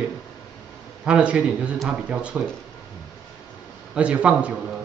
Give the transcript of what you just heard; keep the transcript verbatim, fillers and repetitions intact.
它的缺点就是它比较脆，而且放久了。